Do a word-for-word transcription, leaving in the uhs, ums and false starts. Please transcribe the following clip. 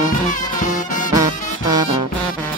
(no speech)